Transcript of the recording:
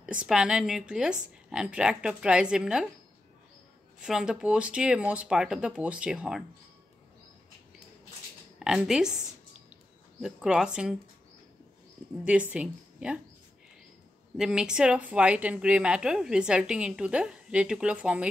Spinal nucleus and tract of trigeminal from the posterior most part of the posterior horn. And this, the crossing this thing, yeah, the mixture of white and gray matter resulting into the reticular formation.